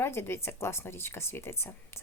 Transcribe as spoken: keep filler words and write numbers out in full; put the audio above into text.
Дивіться, класно річка світиться.